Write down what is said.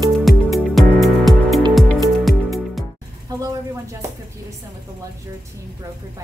Hello everyone, Jessica Peterson with the Luxury Team, brokered by